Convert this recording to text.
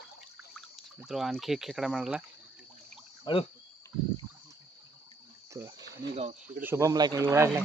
मित्र, आणखी एक खेकडा मिळाला. शुभमला एक, युवराजला.